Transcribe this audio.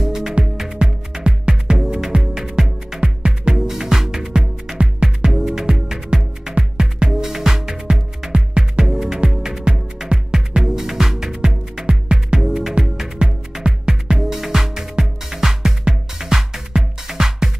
(no speech)